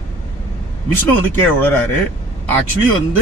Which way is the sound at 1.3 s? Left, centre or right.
Centre.